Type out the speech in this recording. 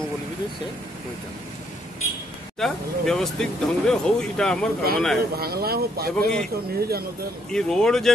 ବୋଲିକିରି ସେ କହିଛନ୍। ଏଟା ବ୍ୟବସ୍ଥିତ ଢଙ୍ଗରେ ହଉ, ଇଟା ଆମର କାମନା ହେ। ଏବଂ ଇ ରୋଡ ଯେ।